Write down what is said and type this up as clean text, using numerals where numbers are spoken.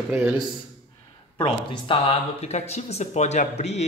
Para eles. Pronto, instalado o aplicativo, você pode abrir.